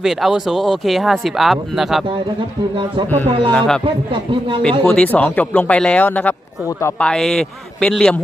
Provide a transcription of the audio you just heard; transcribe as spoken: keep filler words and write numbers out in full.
Weight อาวุโสโอเคห้าสิบ up นะครับ นะครับทีมงานสปปลาว นะครับ พบกับทีมงาน เป็นคู่ที่ สอง จบลงไปแล้วนะครับ คู่ต่อไปเป็นเหลี่ยม